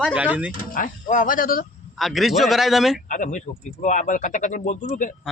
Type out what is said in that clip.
ગાડીની. હા? અવાજ આવતો હતો. આ ગ્રીસ જો કરાય તમે? આ તો મેં છોકરી આ બધા કચા કચા બોલતું હતું કે.